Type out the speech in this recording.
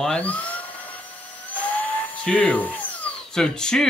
1, 2. So 2